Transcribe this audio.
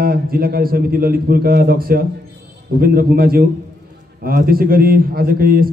जिल्ला कार्य समिति ललितपुरका अध्यक्ष भूपेन्द्र पुमाज्यू, त्यसै गरी आजकै यस।